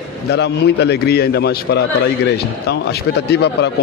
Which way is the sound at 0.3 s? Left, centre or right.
Left.